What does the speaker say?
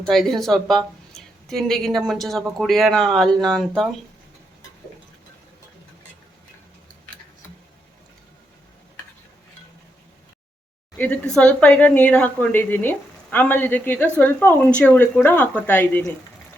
ಇದ್ದೀನಿ. ಸ್ವಲ್ಪ ತಿಂಡಿಗಿಂತ ಮುಂಚೆ ಸ್ವಲ್ಪ ಕುಡಿಯೋಣ ಹಾಲನ್ನ ಅಂತ. ಇದಕ್ಕೆ ಸ್ವಲ್ಪ ಈಗ ನೀರು ಹಾಕ್ಕೊಂಡಿದ್ದೀನಿ. ಆಮೇಲೆ ಇದಕ್ಕೀಗ ಸ್ವಲ್ಪ ಹುಣಸೆ ಹುಳಿ ಕೂಡ ಹಾಕೋತಾ ಇದ್ದೀನಿ.